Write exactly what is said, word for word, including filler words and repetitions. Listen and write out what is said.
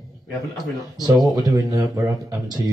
We haven't, have we not? So what we're doing now, we're having to